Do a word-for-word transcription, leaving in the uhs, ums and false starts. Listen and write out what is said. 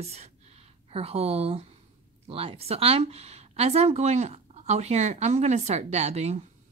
Her whole life. So I'm, as I'm going out here, I'm gonna start dabbing.